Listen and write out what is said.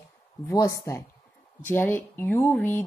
Was થાય. જ્યારે you, વી.